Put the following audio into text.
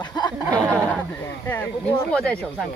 哎，您握在手上。